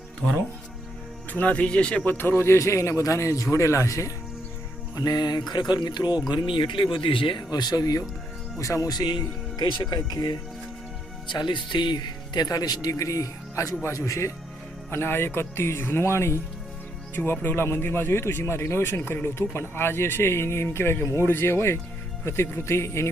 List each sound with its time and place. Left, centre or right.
1.3 s speech: left
2.1 s a man's voice: left
4.9 s music: left
7.3 s speech: left
8.5 s a man's voice: left
8.9 s speech: left
9.6 s music: left
11.3 s a man's voice: left